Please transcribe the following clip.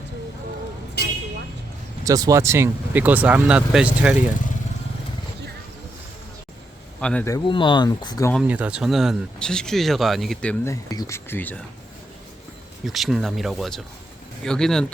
To go inside to watch. Just watching because I'm not vegetarian. 안에 내부만 구경합니다. 저는 채식주의자가 아니기 때문에 육식주의자. 육식남이라고 하죠. 여기는.